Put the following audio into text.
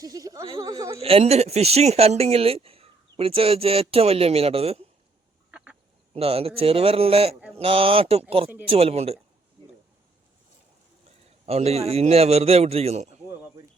എന്റെ ഫിഷിങ് ഹണ്ടിങ്ങിൽ പിടിച്ച വെച്ച ഏറ്റവും വലിയ മീനാട്ടത്. ഉണ്ടോ? എന്റെ ചെറുവിരലിനെ നാട്ട് കുറച്ച് വലിപ്പമുണ്ട്. അതുകൊണ്ട് ഇന്നെ വെറുതെ വിട്ടിരിക്കുന്നു.